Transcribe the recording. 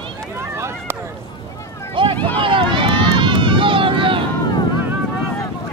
All right, come on, Ariel. Go, Ariel.